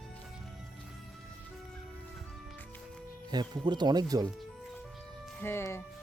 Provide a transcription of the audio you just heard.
হ্যাঁ, পুকুরে তো অনেক জল। হ্যাঁ।